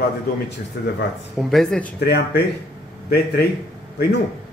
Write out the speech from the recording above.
De 2500 de W. Un B10. 3 amperi, B3, păi nu.